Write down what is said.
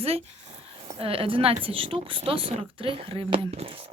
11 штук 143 гривни.